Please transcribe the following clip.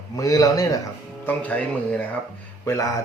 มือเราเนี่ยนะครับต้องใช้มือนะครับ เวลา